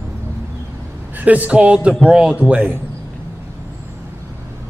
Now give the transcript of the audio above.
It's called the Broadway.